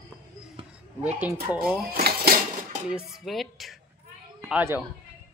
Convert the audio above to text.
Waiting for, please wait, आ जाओ।